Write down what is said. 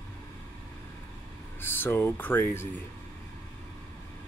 So crazy.